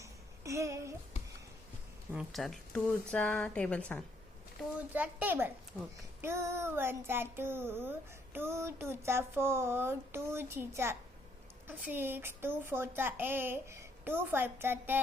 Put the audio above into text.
चल, टूचा टेबल सांग. टूचा table. Okay. To वनचा to, to टूचा four, to थ्रीचा six, to फोरचा eight, to फाईव्हचा 10.